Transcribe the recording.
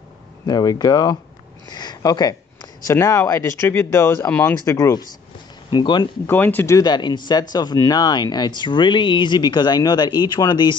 There we go. Okay, so now I distribute those amongst the groups. I'm going to do that in sets of 9. And it's really easy because I know that each one of these